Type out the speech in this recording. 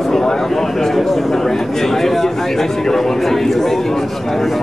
A while. The brand.